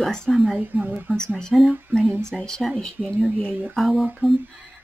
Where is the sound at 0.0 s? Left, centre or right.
Centre.